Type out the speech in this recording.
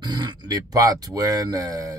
The part when.